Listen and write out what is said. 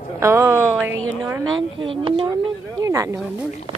Oh, are you Norman? Are you Norman? You're not Norman.